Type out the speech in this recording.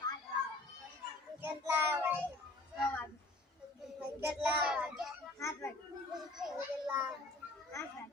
કેટલા વાગે? 6 વાગે. કેટલા વાગે? 7 વાગે. કેટલા? 8 વાગે.